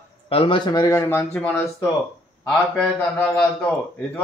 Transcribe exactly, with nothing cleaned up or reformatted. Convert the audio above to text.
కల్మషమెరుగని మంచి మనసుతో ఆప్యాయత అనురాగాలతో.